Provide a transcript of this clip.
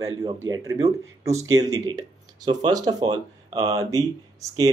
Value of the attribute to scale the data. So first of all, the scale.